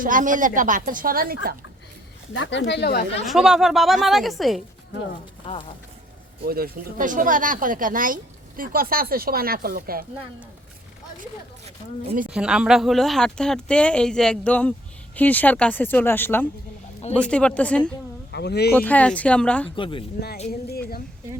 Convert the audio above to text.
আমি এলে একটা ভাতের সরা নিতাম। শোভা বাবা মারা গেছে। তো শোভা না করে কে নাই? তুই কষা আছে, শোভা না করলো কে? আমরা হলো হাঁটতে হাঁটতে এই যে একদম হিলসার কাছে চলে আসলাম। বুঝতেই পারতেছেন কোথায় আছি আমরা। না, এখান দিয়ে যাম।